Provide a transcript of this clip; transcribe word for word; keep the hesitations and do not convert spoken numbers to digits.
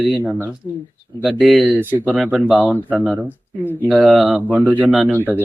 తిరిగిన గడ్డి super Napier బాగుంటుంది అన్నారు. ఇంకా బొండు జొన్న అని ఉంటది.